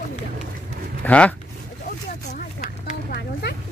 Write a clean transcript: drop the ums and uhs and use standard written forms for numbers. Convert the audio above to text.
Hả? Ở chỗ kia có hai quả to quá nó rách.